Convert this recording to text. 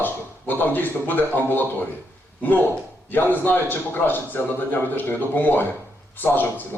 Бо там дійсно буде амбулаторія. Ну, я не знаю, чи покращиться надання медичної допомоги в Сажавці.